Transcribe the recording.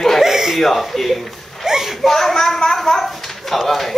อยากจะที่ออกจริง มา เขาว่าไง